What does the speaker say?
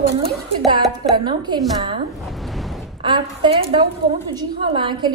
Com muito cuidado para não queimar, até dar o ponto de enrolar, aquele